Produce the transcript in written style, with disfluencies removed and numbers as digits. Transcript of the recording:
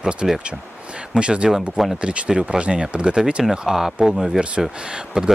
Просто легче. Мы сейчас делаем буквально 3-4 упражнения подготовительных, а полную версию